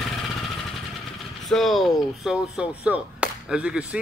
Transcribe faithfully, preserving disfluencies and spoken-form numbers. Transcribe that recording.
So, so, so, so, as you can see,